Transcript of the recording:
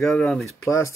Got it on these plastic.